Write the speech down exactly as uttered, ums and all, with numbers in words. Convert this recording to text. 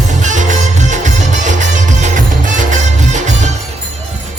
(no speech)